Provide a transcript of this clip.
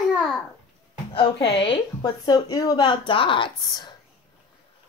Okay, what's so ew about dots?